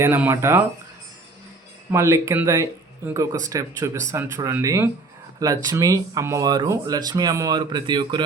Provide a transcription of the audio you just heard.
అన్నమాట. మళ్ళీ కింద ఇంకొక స్టెప్ చూపిస్తాను చూడండి. లక్ష్మీ అమ్మవారు ప్రతి ఒక్కరు.